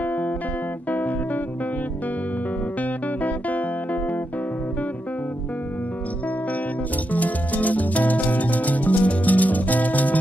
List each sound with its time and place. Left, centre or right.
0.8 s music: left
2.8 s music: left
7.1 s music: left